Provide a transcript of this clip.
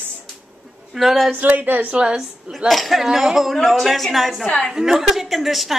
Not as late as last night. No, no, last night, no. No chicken this time.